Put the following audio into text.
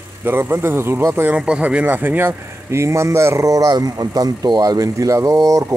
De repente se sulfata, ya no pasa bien la señal y manda error tanto al ventilador como